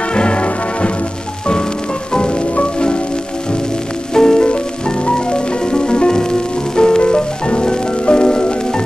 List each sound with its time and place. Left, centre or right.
0.1 s music: left
4.1 s music: left